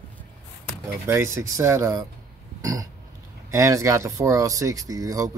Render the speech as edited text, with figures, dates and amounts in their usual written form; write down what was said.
The basic setup. And it's got the 4060. We hope